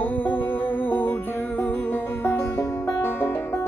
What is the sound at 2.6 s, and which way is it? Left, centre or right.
Music, left.